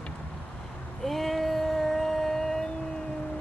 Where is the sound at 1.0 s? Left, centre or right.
Centre.